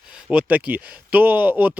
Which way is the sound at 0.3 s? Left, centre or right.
Right.